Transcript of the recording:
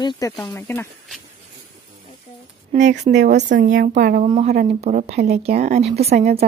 Te tongnai kena. Next day o chwng yang para o Maharanipur o phailaikha, ani bwsaino.